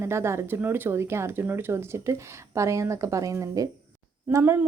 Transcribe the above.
അത് അർജുനോട് ചോദിക്കാം, അർജുനോട് ചോദിച്ചിട്ട് പറയാമെന്നൊക്കെ പറയുന്നുണ്ട്. നമ്മൾ.